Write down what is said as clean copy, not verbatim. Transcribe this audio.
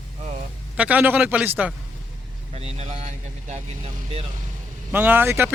Oo. Kakano ka nagpalista? Kanina lang kami tagin number. Mga.